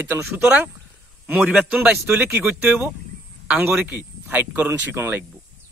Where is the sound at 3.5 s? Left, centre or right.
Right.